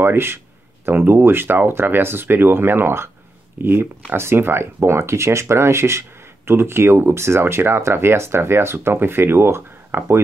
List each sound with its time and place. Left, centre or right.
0.0 s speech: right